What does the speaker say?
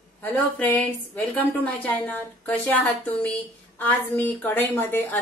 Hello friends, welcome to my channel. कसे आहात तुम्ही? आज मी कढईमध्ये.